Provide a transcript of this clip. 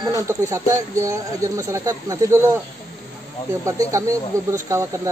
Untuk wisata, jar masyarakat nanti dulu. Yang penting kami berusaha.